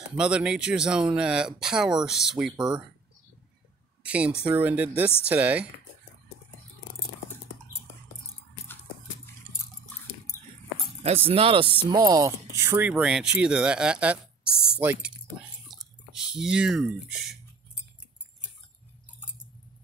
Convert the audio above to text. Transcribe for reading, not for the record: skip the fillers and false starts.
Mother Nature's own power sweeper came through and did this today. That's not a small tree branch either. That's like huge.